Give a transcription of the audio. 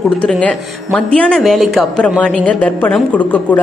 கொடுத்துருங்க. மத்தியான வேலைக்கு அப்புறமா நீங்க தர்ப்பணம் கொடுக்க கூடாது.